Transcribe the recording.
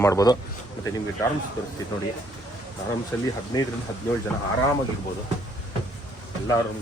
ಮಾಡ್ಬೋದು. ಮತ್ತು ನಿಮಗೆ ಡಾರ್ಮ್ಸ್ ತೋರಿಸ್ತೀನಿ ನೋಡಿ. ಡಾರ್ಮ್ಸಲ್ಲಿ 15ರಿಂದ 17 ಜನ ಆರಾಮಾಗಿರ್ಬೋದು. ಎಲ್ಲ.